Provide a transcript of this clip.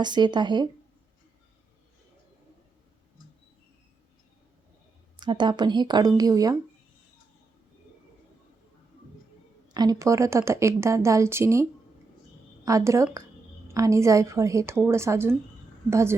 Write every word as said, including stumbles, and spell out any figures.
येत आहे. आता आपण हे काढून घेऊया आणि परत आता एकदा दालचिनी, अद्रक आणि जायफळ हे थोडंसं अजून भाजून.